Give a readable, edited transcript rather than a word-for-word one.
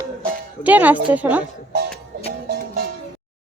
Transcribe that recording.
Train আসছে শোনা।